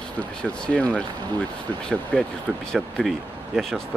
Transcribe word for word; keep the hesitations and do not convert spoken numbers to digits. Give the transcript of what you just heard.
сто пятьдесят семь, значит, будет сто пятьдесят пять и сто пятьдесят три. Я сейчас